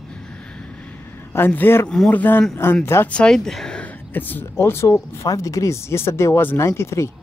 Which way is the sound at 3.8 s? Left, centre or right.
Left.